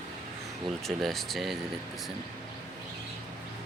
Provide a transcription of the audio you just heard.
ফুল চলে আসছে, এই যে দেখতেছেন।